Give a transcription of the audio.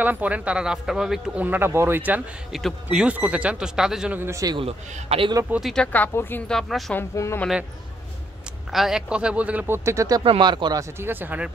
কালাম পরেন, তারা রাফটাভাবে একটু ওড়নাটা বড়ই চান, একটু ইউজ করতে চান, তো তাদের জন্য কিন্তু সেইগুলো। আর এগুলো প্রতিটা কাপড় কিন্তু আপনার সম্পূর্ণ মানে এক কথায় বলতে গেলে প্রত্যেকটাতে আপনার মার করা আছে, ঠিক আছে? 100।